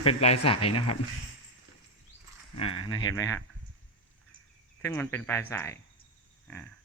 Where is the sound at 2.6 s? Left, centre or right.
Centre.